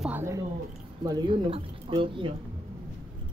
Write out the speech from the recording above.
Father. Malo yun, no? Yung niya.